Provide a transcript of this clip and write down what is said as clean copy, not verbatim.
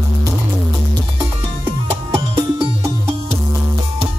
(no speech)